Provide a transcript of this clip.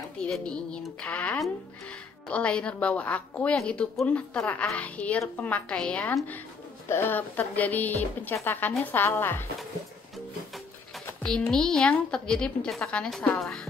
Tidak diinginkan. Liner bawah aku yang itu pun terakhir pemakaian terjadi pencetakannya salah. Ini yang terjadi pencetakannya salah.